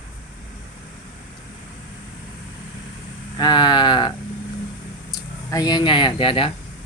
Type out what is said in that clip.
อะไรยังไงอ่ะเดี๋ยวเดี๋ยว